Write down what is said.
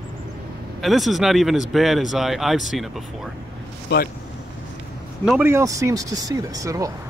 And this is not even as bad as I've seen it before, but nobody else seems to see this at all.